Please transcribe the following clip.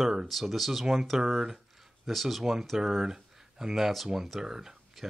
So this is 1/3, this is 1/3, and that's 1/3.